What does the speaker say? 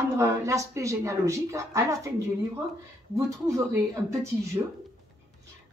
L'aspect généalogique, à la fin du livre, vous trouverez un petit jeu.